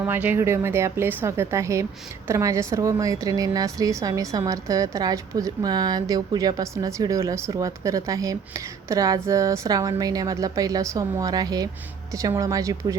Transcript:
माझ्या व्हिडिओमध्ये आपले स्वागत आहे. तर माझ्या सर्व मैत्रिणींना श्री स्वामी समर्थ. तर आज देवपूजापासूनच व्हिडिओला सुरुवात करत आहे. तर आज श्रावण महिन्यामधला पहिला सोमवार आहे, त्याच्यामुळं माझी पूजा.